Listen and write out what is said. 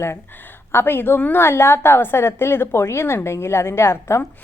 അപ്പോൾ ഇതൊന്നും അല്ലാത്ത അവസരത്തിൽ ഇത് പൊഴിയുന്നുണ്ടെങ്കിൽ അതിന്റെ അർത്ഥം